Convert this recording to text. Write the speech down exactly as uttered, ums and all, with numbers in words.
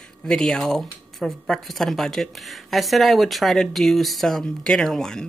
video for breakfast on a budget, I said I would try to do some dinner ones.